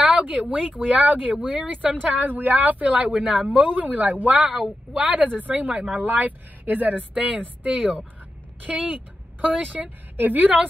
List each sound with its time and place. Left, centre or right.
0.0 s speech: right
4.5 s speech: centre
5.0 s speech: right
10.1 s speech: right